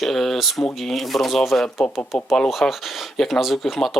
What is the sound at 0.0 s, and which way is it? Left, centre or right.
Speech, centre.